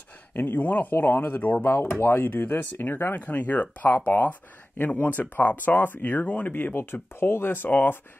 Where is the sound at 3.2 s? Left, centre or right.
Left.